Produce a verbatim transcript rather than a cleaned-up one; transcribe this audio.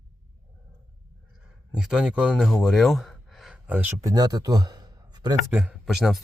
Ніхто ніколи не говорив, але щоб підняти ту, в принципі, почнемо з.